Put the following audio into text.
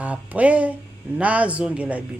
Après nazongela bino.